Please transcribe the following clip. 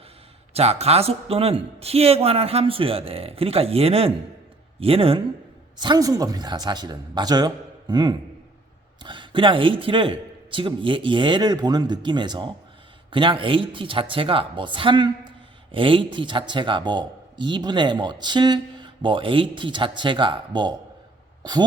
자, 가속도는 t에 관한 함수여야 돼. 그러니까 얘는 상수인 겁니다. 사실은. 맞아요? 그냥 AT를 지금 얘를 보는 느낌에서 그냥 AT 자체가 뭐 3, AT 자체가 뭐 2분의 뭐 7, 뭐 AT 자체가 뭐 9.